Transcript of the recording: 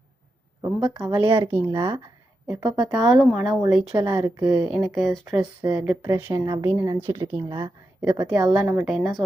ரொம்ப கவலையாக இருக்கீங்களா? எப்போ பார்த்தாலும் மன உளைச்சலாக இருக்குது, எனக்கு ஸ்ட்ரெஸ்ஸு, டிப்ரெஷன் அப்படின்னு நினச்சிட்டு இருக்கீங்களா? இதை பற்றி அல்லாஹ் நம்மள்ட்ட என்ன